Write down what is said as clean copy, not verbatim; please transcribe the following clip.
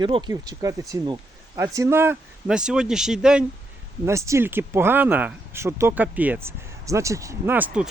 Років чекати ціну. А ціна на сьогоднішній день настільки погана, що то капець. Значить, нас тут.